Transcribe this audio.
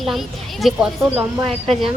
যে কত লম্বা একটা জ্যাম।